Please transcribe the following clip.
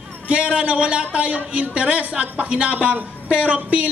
Gera na wala tayong interes at pakinabang, pero pilit.